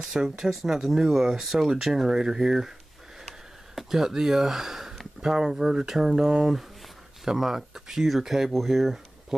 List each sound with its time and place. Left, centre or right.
0.0 s speech: centre
3.7 s speech: centre